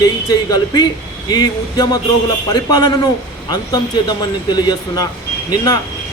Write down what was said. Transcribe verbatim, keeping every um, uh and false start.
చేయి చేయి కలిపి ఈ ఉద్యమ ద్రోహుల పరిపాలనను అంతం చేద్దామని నేను తెలియజేస్తున్నా. నిన్న.